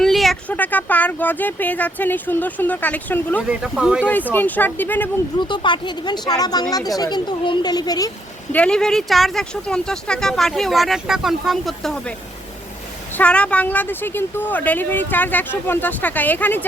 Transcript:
Only 100 টাকা পার গজে পেয়ে যাচ্ছেন এই সুন্দর সুন্দর কালেকশনগুলো। এই যে এটা পাওয়াই দ্রুত গেছে। স্ক্রিনশট দিবেন এবং দ্রুত পাঠিয়ে দিবেন। সারা একজনই নিতে পারবে। বাংলাদেশে কিন্তু home delivery, delivery charge 150 টাকা পাঠিয়ে অর্ডারটা কনফার্ম করতে হবে। সারা বাংলাদেশে কিন্তু ডেলিভারি চার্জ 150 টাকা। এখানে।